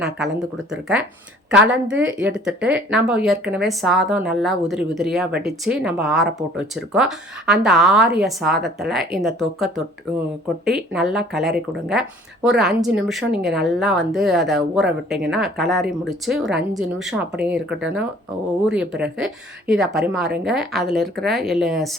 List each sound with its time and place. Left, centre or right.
0.7 s a woman's voice: centre